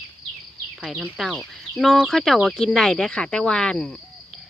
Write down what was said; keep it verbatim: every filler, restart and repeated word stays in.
ไผ่น้ำเต้า นอเขาเจ้าก็กินได้เด้อค่ะ แต่ว่าอั่น